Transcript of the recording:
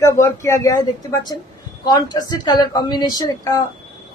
का वर्क किया गया है, দেখতে পাচ্ছেন। Contrasted colour combination একটা।